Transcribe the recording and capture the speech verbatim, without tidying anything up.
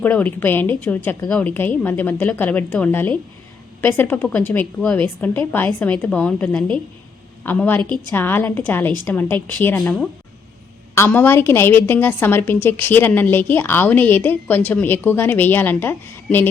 కూడా ఉడికిపోయాయండి. చూడు, చక్కగా ఉడికాయి. మధ్య మధ్యలో కలబెడుతూ ఉండాలి. పెసరపప్పు కొంచెం ఎక్కువ వేసుకుంటే పాయసం అయితే బాగుంటుందండి. అమ్మవారికి చాలా అంటే చాలా ఇష్టం అంట ఈ క్షీరన్నము. అమ్మవారికి నైవేద్యంగా సమర్పించే క్షీరన్నంలోకి ఆవు నెయ్యి అయితే కొంచెం ఎక్కువగానే వేయాలంట. నేను.